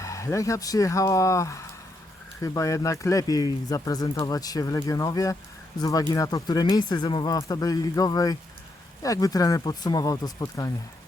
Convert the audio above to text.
Lechia przyjechała chyba jednak lepiej zaprezentować się w Legionowie, z uwagi na to, które miejsce zajmowała w tabeli ligowej. Jakby trener podsumował to spotkanie?